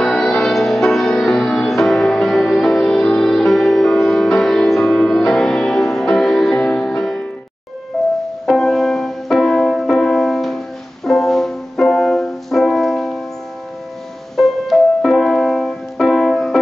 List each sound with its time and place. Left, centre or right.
0.0 s music: centre
14.3 s music: centre